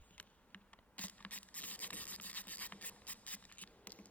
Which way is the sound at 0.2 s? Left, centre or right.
Left.